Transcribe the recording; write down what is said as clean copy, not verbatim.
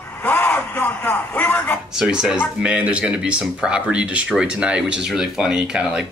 Dogs on top. We were going. So he says, man, there's going to be some property destroyed tonight, which is really funny. Kind of like